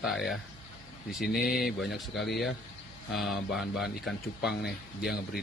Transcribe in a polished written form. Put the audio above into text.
Ya. Di sini banyak sekali ya bahan-bahan ikan cupang nih. Dia ngeberi.